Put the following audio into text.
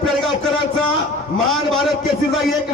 पेडगावकरांचा महान भारत केसरीचा एक.